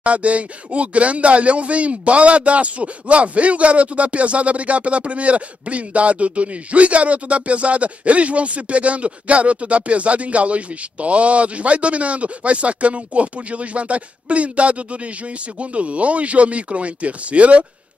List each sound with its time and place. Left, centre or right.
0.0 s speech: right